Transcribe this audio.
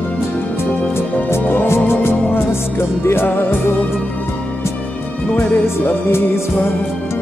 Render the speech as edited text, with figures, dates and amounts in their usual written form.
Cómo has cambiado, no eres la misma.